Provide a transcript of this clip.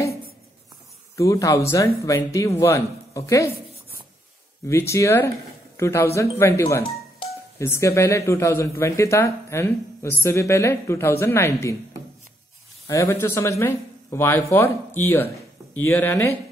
2021। Okay, which year? 2021। इसके पहले 2020 था एंड उससे भी पहले 2019। आया बच्चों समझ में? Y for year, year यानी।